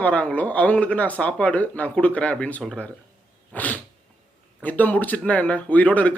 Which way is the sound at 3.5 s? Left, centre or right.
Left.